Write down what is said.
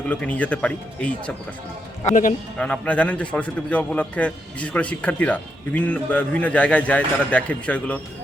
এগুলোকে নিয়ে যেতে পারি, এই ইচ্ছা প্রকাশ করি। না কেন? কারণ আপনারা জানেন যে সরস্বতী পূজা উপলক্ষে বিশেষ করে শিক্ষার্থীরা বিভিন্ন বিভিন্ন জায়গায় যায়, তারা দেখে বিষয়গুলো।